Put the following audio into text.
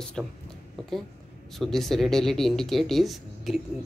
System. Okay, so this red LED indicate is